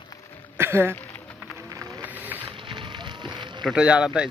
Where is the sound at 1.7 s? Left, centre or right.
Right.